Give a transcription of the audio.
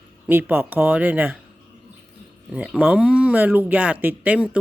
มีปลอกคอด้วยนะ เนี่ยมอมมาลูกหญ้าติดเต็มตัว